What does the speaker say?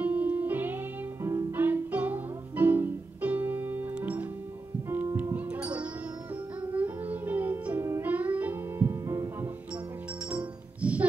Name and